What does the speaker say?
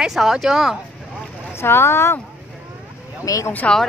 Thấy sợ chưa? Sợ không? Mẹ còn sợ.